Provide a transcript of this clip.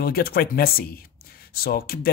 It will get quite messy. So keep that